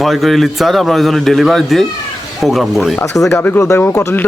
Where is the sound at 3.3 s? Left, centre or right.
Left.